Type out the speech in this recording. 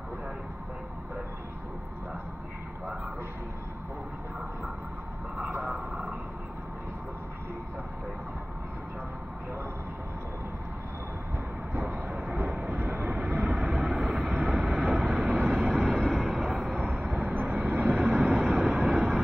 Koľaj 5 pre prístup na sídlišťu Park prosím použite modrú. Medzištátny lístok 345 Kysučany, železničný spoločenský.